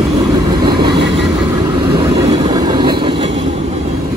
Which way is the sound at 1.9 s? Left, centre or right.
Centre.